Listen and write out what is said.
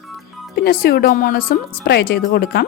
പിന്നെ സ്യൂഡോമോണസും സ്പ്രേ ചെയ്ത് കൊടുക്കാം.